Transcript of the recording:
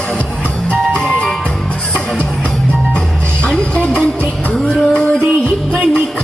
ಅಂಟದಂತೆ ಕೂರೋದೆ ಇಬ್ಬನಿ.